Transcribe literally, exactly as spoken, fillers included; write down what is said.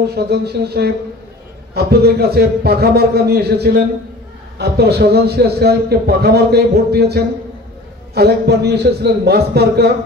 শাহজাহান সিরাজ সাহেব আপনাদের কাছে পাখা মার্কা নিয়ে এসেছিলেন, আপনারা শাহজাহান সিরাজ সাহেবকে পাখা মার্কায় ভোট দিয়েছেন। আরেকবার নিয়ে এসেছিলেন মাছ মার্কা।